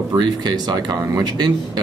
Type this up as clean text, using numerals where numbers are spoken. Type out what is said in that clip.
Briefcase icon, which